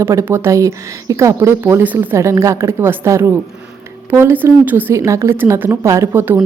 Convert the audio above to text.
పడిపోతాయి. ఇక అప్పుడే పోలీసులు సడన్గా అక్కడికి వస్తారు. పోలీసులను చూసి నకలిచ్చిన అతను పారిపోతూ.